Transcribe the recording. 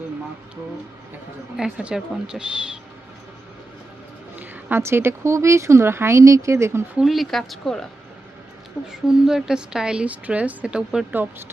মাত্র 1050। 1050। আচ্ছা, এটা খুবই সুন্দর, হাইনেকে দেখুন ফুললি কাজ করা, খুব সুন্দর একটা স্টাইলিশ ড্রেস। এটা উপরে টপসটা।